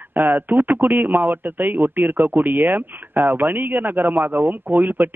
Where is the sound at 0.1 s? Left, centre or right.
Right.